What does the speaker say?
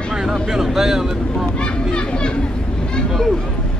Man, I've been a veil in the motherfucking.